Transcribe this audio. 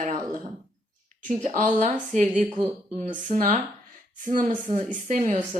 Allah'ım. Çünkü Allah sevdiği kulunu sınar, sınamasını istemiyorsa.